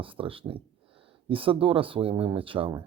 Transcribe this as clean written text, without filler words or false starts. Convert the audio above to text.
Страшний. Ісадора своїми мечами.